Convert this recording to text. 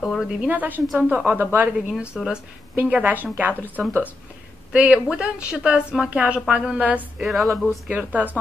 Eurų 90 centų, o dabar 9 eurus 54 centus. Tai būtent šitas makiažo pagrindas yra labiau skirtas.